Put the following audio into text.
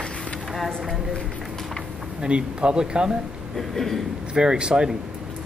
As amended. Any public comment? It's very exciting.